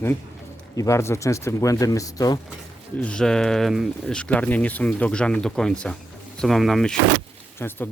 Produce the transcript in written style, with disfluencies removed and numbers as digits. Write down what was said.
I bardzo częstym błędem jest to, że szklarnie nie są dogrzane do końca. Co mam na myśli? Często